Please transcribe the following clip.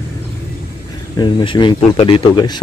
Ayan, may swimming pool pa dito guys.